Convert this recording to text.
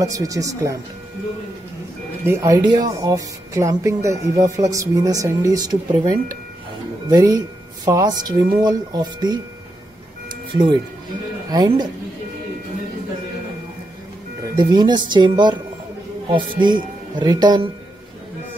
Which is clamped. The idea of clamping the Evaflux venous end is to prevent very fast removal of the fluid and the venous chamber of the return.